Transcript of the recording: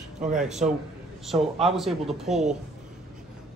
Okay, so I was able to pull.